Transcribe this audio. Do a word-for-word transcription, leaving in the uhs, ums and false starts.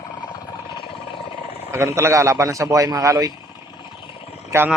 Ah, ganun talaga, laban lang sa buhay mga kaloy. Kaya nga.